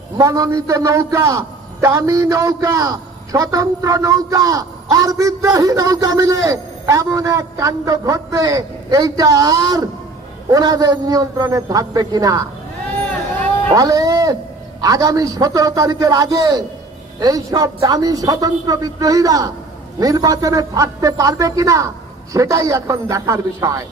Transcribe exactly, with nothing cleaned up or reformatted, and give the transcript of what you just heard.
মনোনীত নৌকা, দামি নৌকা, স্বতন্ত্র নৌকা আর বিদ্রোহী নৌকা মিলে এমন এক কাণ্ড ঘটবে, এইটা আর ওনাদের নিয়ন্ত্রণে থাকবে কিনা। ফলে আগামী সতেরো তারিখের আগে এইসব দামি স্বতন্ত্র বিদ্রোহীরা নির্বাচনে থাকতে পারবে কিনা সেটাই এখন দেখার বিষয়।